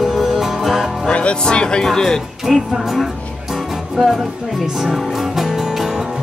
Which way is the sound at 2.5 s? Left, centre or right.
Centre.